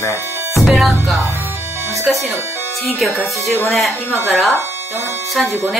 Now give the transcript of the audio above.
スペランカ。難しいのが、1985年、今から35年。